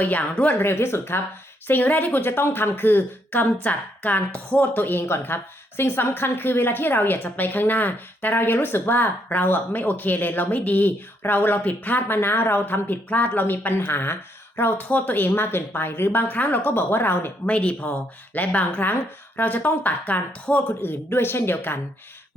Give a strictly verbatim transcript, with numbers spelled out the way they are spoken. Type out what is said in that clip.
อย่างรวดเร็วที่สุดครับ สิ่งแรกที่คุณจะต้องทำคือกำจัดการโทษตัวเองก่อนครับ สิ่งสำคัญคือเวลาที่เราอยากจะไปข้างหน้า แต่เรายังรู้สึกว่าเราอะไม่โอเคเลยเราไม่ดี เราเราผิดพลาดมานะ เราทำผิดพลาดเรามีปัญหา เราโทษตัวเองมากเกินไป หรือบางครั้งเราก็บอกว่าเราเนี่ยไม่ดีพอ และบางครั้งเราจะต้องตัดการโทษคนอื่นด้วยเช่นเดียวกัน